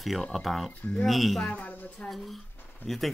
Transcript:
Feel about me? You're a 5 out of a 10. You think?